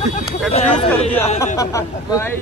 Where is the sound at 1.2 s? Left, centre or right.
Centre.